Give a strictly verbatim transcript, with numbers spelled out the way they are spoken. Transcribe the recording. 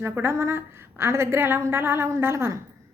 కూడా మన వాళ్ళ దగ్గర ఎలా ఉండాలో అలా ఉండాలి మనం.